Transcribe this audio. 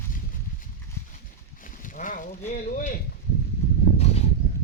โอเค ลุย